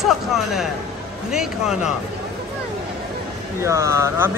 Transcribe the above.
खाना है? नहीं खाना यार। अभी।